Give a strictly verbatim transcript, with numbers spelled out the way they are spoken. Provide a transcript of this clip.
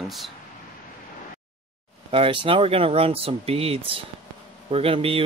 Alright, so now we're going to run some beads. We're going to be